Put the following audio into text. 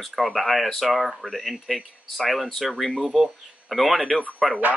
It's called the ISR, or the intake silencer removal. I've been wanting to do it for quite a while.